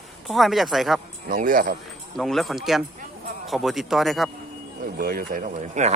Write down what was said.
พ่อห้อยมาจากไสครับ น้องเรือครับ หนองเรือขอนแก่นขอเบอร์ติดต่อได้ครับ เอ้ยเบอร์อยู่ใส่ต้องไป